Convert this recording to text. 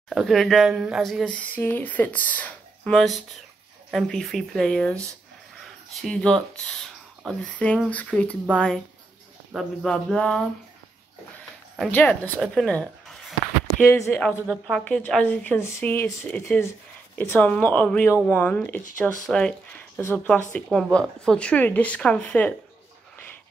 Okay, then as you guys see, it fits most MP3 players. So you got other things created by blah blah blah blah. And yeah, let's open it. Here's it out of the package. As you can see, it's not a real one. It's just like it's a plastic one. But for true, this can fit.